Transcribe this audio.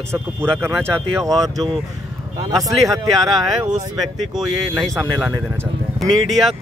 मकसद को पूरा करना चाहती है और जो असली हत्यारा है उस व्यक्ति को ये नहीं सामने लाने देना चाहते हैं। मीडिया।